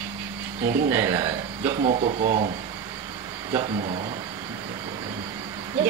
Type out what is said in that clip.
Tiếng này là giấc mơ của con. Giấc mơ. Giấc.